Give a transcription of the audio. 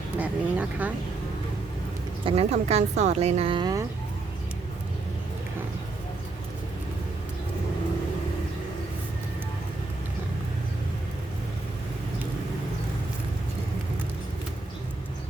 แบบนี้นะคะ จากนั้นทำการสอดเลยนะ ค่ะ